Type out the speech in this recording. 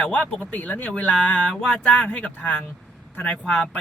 แต่ว่าปกติแล้วเนี่ยเวลาว่าจ้างให้กับทางทนายความไป